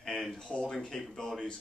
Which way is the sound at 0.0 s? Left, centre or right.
Centre.